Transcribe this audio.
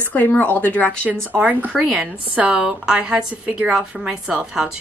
Disclaimer, all the directions are in Korean, so I had to figure out for myself how to